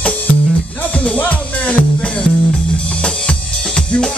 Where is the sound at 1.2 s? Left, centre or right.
Left.